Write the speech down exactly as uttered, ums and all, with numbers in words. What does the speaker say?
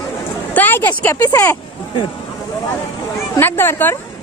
তো I guess কে পিছে নাক দেবার কর।